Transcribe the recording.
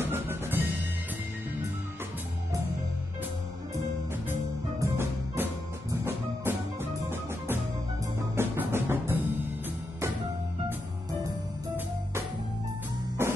(no speech)